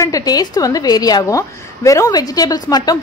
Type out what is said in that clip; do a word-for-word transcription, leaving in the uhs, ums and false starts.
Taste வந்து vary ஆகும். வெறும் வெஜிடபிள்ஸ் மட்டும்.